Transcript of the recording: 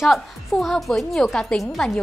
Chọn phù hợp với nhiều cá tính và nhiều.